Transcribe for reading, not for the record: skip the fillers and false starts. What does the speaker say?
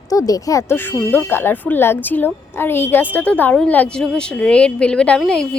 তো দেখে এত সুন্দর কালারফুল লাগছিল। আর এই গাছটা তো দারুণ লাগছিল, বেশ রেড ভেলভেট। আমি না এই